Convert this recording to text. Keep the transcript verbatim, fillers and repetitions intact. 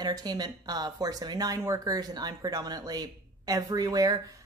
Entertainment uh, four seventy-nine workers, and I'm predominantly everywhere.